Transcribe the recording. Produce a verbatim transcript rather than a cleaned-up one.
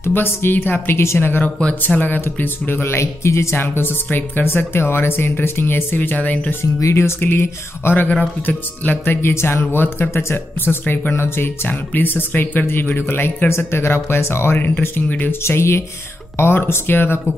तो बस यही था एप्लीकेशन। अगर आपको अच्छा लगा तो प्लीज़ वीडियो को लाइक कीजिए, चैनल को सब्सक्राइब कर सकते हैं और ऐसे इंटरेस्टिंग या इससे भी ज़्यादा इंटरेस्टिंग वीडियोस के लिए। और अगर आपको तक लगता है कि ये चैनल वर्थ करता है सब्सक्राइब करना चाहिए, channel please subscribe कर दीजिए, वीडियो को लाइक कर सकते हैं अगर आपको ऐसा और इंटरेस्टिंग वीडियोस चाहिए। और उसके बाद आपको।